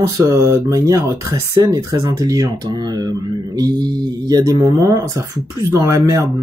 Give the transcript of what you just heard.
De manière très saine et très intelligente. Hein. Il y a des moments, ça fout plus dans la merde.